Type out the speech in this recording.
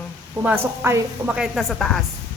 Pumasok, ay, umakyat na sa taas.